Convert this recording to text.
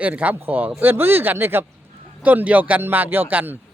อิ้นขามขอครับ เอิ้นบ่คือกันเด้ครับ ต้นเดียวกันหมากเดียวกัน